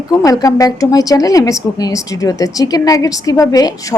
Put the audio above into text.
Welcome back to my channel MS cooking স্টুডিওতে। Chicken nuggets কীভাবে